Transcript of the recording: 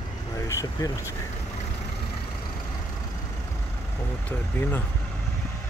Najviše Pirotske. Ovo to je bina.